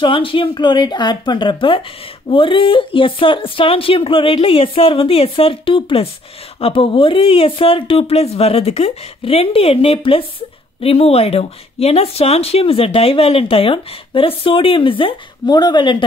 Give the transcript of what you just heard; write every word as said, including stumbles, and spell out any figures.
Strontium chloride add பண்ணுறப்ப ஒரு SR strontium குளோரைடில் SR வந்து SR two plus. அப்போ ஒரு SR two plus வர்றதுக்கு ரெண்டு NA plus remove ஆகிடும். ஏன்னா strontium is a divalent ion, whereas sodium is a monovalent.